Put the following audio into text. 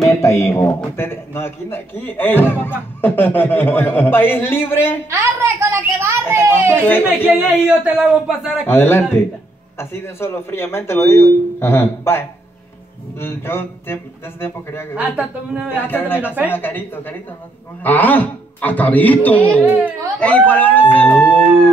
Meta, hijo. Usted, no, aquí, ey, vivimos en un país libre. ¡Arre con la que barre! Decime quién es y yo te la hago pasar aquí. Adelante. Así de solo, fríamente lo digo. Ajá. Bye. Yo desde hace tiempo quería que Hasta una canción a Carito, Carito, no. Ah, a Carito. Ey, ¿cuál van a hacerlo?